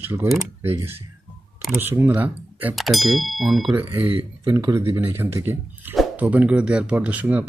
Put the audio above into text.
করে রেখেছি। তো দর্শক বন্ধুরা, অ্যাপটাকে অন করে এই ওপেন করে দিবেন এখান থেকে। তো ওপেন করে দেওয়ার পর দর্শক বন্ধুরা,